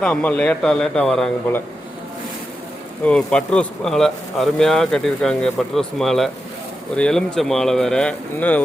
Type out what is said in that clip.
அம்மா லேட்டாக வராங்க போல். ஒரு பட்ரோஸ் மாலை அருமையாக கட்டியிருக்காங்க. பட்ரோஸ் மாலை, ஒரு எலுமிச்சை மாலை வேறு. இன்னும்.